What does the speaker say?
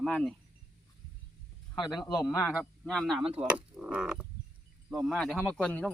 มาณนี้ เขาก็ต้องล่มมาครับ ยามน้ำมันท่วม ล่มมา เดี๋ยวเขามากลนลง